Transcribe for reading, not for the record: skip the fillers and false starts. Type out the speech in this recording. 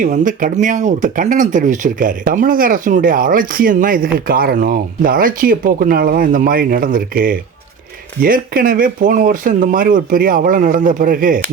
வந்து கடுமையாக ஒரு கண்டனம் தெரிவிச்சிருக்காரு. தமிழக அரசினுடைய அலட்சியம் தான் இதுக்கு காரணம். இந்த அலட்சிய போக்குனால தான் இந்த மாதிரி நடந்திருக்கு. ஏற்கனவே போன வருஷம் இந்த மாதிரி ஒரு பெரிய அவலம் நடந்த பிறகு.